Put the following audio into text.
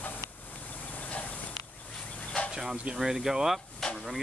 John's getting ready to go up. We're going to